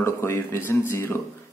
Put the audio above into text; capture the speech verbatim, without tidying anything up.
Coefficient zero.